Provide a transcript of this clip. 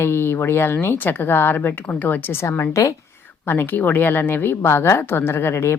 ఈ వడియాలని చక్కగా ఆరబెట్టుకుంటూ వచ్చేసామంటే మనకి వడియాలు అనేవి బాగా తొందరగా రెడీ.